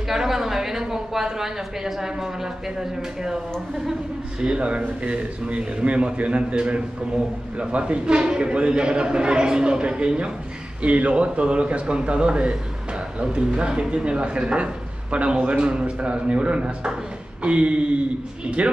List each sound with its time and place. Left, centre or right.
0.1 s a woman's voice: centre
4.6 s a man's voice: right